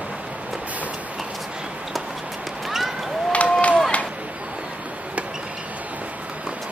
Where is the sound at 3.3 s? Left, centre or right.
Left.